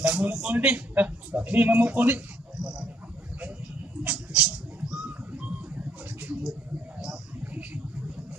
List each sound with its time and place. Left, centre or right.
0.0 s a man's voice: right
4.0 s mouse: right
4.9 s a sound: right